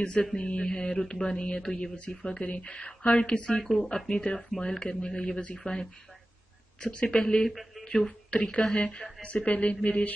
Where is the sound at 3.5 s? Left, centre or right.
Centre.